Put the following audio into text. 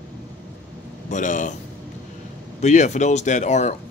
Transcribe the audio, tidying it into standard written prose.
But yeah, for those that are